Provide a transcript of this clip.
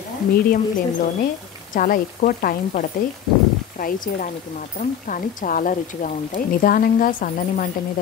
Medium ఫ్లేమ్లోనే చాలా ఎక్కువ టైం పడతాయి ఫ్రై చేయడానికి మాత్రం, కానీ చాలా రుచిగా ఉంటాయి. నిదానంగా సన్నని మంట మీద.